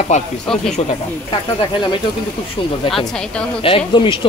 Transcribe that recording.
Per piece, 200 টাকা। একটা দেখাইলাম, এটাও কিন্তু খুব সুন্দর দেখেন। আচ্ছা, এটাও হচ্ছে একদম।